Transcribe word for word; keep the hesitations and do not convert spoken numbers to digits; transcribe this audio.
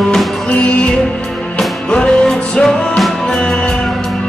Clear, but it's all now.